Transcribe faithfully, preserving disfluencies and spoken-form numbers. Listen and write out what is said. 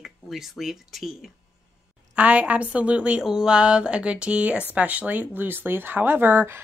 Loose leaf tea. I absolutely love a good tea, especially loose leaf. However,